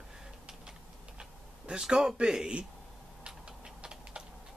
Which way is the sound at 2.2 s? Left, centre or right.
Right.